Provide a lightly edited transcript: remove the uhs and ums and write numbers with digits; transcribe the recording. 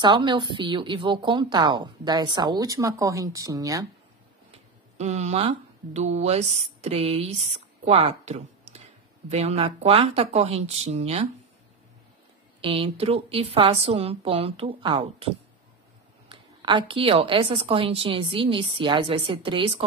O meu fio e vou contar, ó, dessa última correntinha. 1, 2, 3, 4. Venho na quarta correntinha, entro e faço um ponto alto. Aqui, ó, essas correntinhas iniciais vai ser 3